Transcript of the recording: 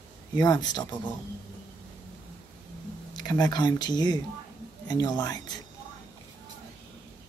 You're unstoppable. Come back home to you and your light.